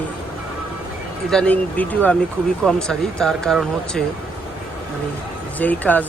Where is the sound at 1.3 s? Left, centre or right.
Centre.